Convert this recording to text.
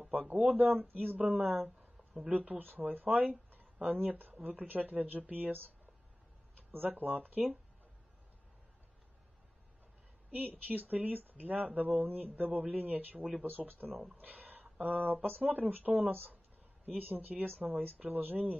Погода, избранная, Bluetooth, Wi-Fi, нет выключателя GPS, закладки и чистый лист для добавления чего-либо собственного. Посмотрим, что у нас есть интересного из приложений.